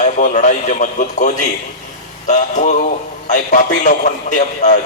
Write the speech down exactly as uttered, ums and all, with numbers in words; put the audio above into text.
સાહેબો લડાઈ જે મજબૂત કોજી તો આપુ આ પાપી લોકો.